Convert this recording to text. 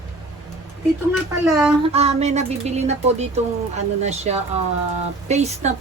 Dito nga pala, may nabibili na po ditong ano na siya, paste na.